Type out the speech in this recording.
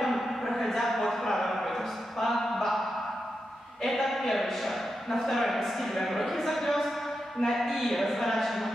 Проходя под правой рукой, то есть па-ба. Это первый шаг. На второй мы скидываем руки взахлёст, на и разворачиваем.